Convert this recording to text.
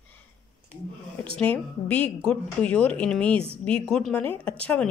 Its name, be good to your enemies. Be good माने अच्छा बनिए।